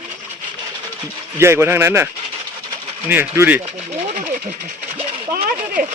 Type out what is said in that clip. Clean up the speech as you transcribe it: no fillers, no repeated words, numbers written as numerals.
ใหญ่กว่าทางนั้นน่ะ เนี่ยดูดิ โอ้ดูดิ ป้าดูดิ